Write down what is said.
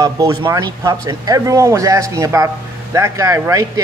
Boesemani pups, and everyone was asking about that guy right there.